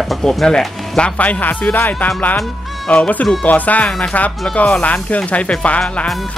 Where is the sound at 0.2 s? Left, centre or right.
Centre.